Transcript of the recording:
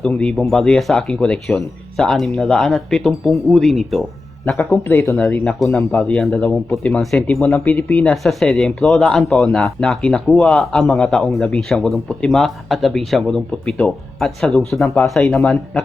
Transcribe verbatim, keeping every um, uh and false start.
Libong barya sa aking koleksyon sa anim na raan at pitumpung uri nito. Nakakumpleto na rin ako ng baryang dalawampu't limang sentimo ng Pilipinas sa seryeng Flora and Fauna na kinakuha ang mga taong labing siyam walumpu't lima at labing siyam walumpu't pito at sa lungsod ng Pasay naman.